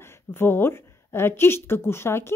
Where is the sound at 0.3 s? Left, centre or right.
Left.